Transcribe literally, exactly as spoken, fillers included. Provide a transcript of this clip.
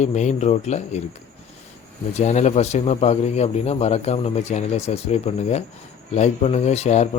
Main ரோட்டில் இருக்குது. இந்த சேனலை ஃபஸ்ட் டைமாக பார்க்குறீங்க அப்படின்னா மறக்காமல் நம்ம சேனலை சப்ஸ்கிரைப் பண்ணுங்கள், லைக் பண்ணுங்கள், ஷேர்.